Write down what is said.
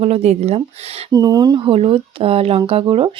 দিয়ে দিলাম। নুন, হলুদ, লঙ্কা গুঁড়ো।